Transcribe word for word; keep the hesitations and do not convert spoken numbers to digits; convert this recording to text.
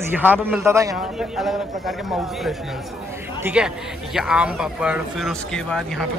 यहाँ पे मिलता था, यहाँ पे अलग अलग प्रकार के माउथ फ्रेशनर्स, ठीक है, ये आम पापड़, फिर उसके बाद यहाँ पे।